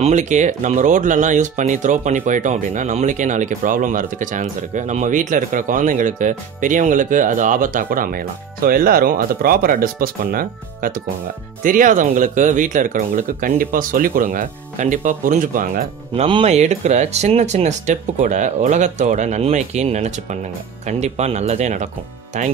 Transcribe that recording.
நம்மளுக்கே நம்ம ரோட்லலாம் யூஸ் பண்ணி த்ரோ பண்ணி போயிட்டோம் அப்படின்னா நம்மளுக்கே நாளைக்கு ப்ராப்ளம் வரதுக்கு சான்ஸ் இருக்குது. நம்ம வீட்டில் இருக்கிற குழந்தைங்களுக்கு, பெரியவங்களுக்கு அது ஆபத்தாக கூட அமையலாம். ஸோ எல்லாரும் அதை ப்ராப்பராக டிஸ்போஸ் பண்ண கற்றுக்கோங்க. தெரியாதவங்களுக்கு, வீட்டில் இருக்கிறவங்களுக்கு கண்டிப்பாக சொல்லிக் கொடுங்க, கண்டிப்பாக புரிஞ்சுப்பாங்க. நம்ம எடுக்கிற சின்ன சின்ன ஸ்டெப்பு கூட உலகத்தோட நன்மைக்குன்னு நினச்சி பண்ணுங்க, கண்டிப்பாக நல்லதே நடக்கும். Thank.